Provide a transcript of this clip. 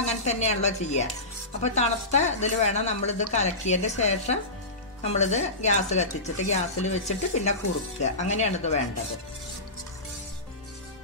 അങ്ങനെ തന്നെയാണല്ലോ ചെയ്യുക. അപ്പോൾ തണുത്ത ഇതിൽ വേണം നമ്മളിത് കലക്കിയതിന്റെ ശേഷം നമ്മളിത് ഗ്യാസ് കത്തിച്ചിട്ട് ഗ്യാസിൽ വെച്ചിട്ട് പിന്നെ കുറുക്കുക. അങ്ങനെയാണിത് വേണ്ടത്.